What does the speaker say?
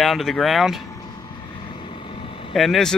Down to the ground. And this